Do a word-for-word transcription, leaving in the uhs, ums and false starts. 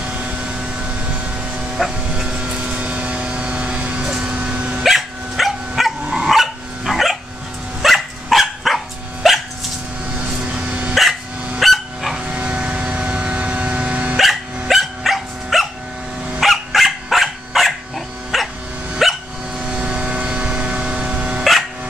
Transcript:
(no speech)